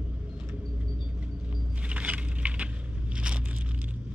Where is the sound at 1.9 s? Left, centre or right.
Right.